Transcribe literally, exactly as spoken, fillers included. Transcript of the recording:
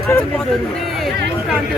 কত দূরে, দূর প্রান্তে।